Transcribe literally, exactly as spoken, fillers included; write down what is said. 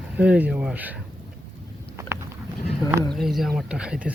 এই যে ওয়াশ, হ্যাঁ, এই যে আমারটা খাইতেছে।